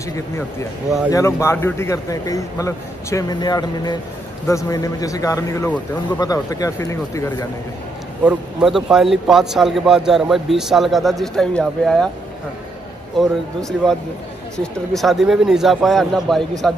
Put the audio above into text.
कितनी होती है। यहाँ लोग बाहर ड्यूटी करते हैं कई, मतलब 6 महीने, 8 महीने, 10 महीने में, जैसे कि आर्मी के लोग होते हैं उनको पता होता है क्या फीलिंग होती है घर जाने की। और मैं तो फाइनली 5 साल के बाद जा रहा हूँ भाई, 20 साल का था जिस टाइम यहाँ पे आया। हाँ। और दूसरी बात, सिस्टर की शादी में भी नहीं जा पाया, ना भाई की शादी।